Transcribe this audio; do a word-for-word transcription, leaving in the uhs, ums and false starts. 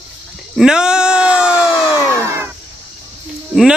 No! No!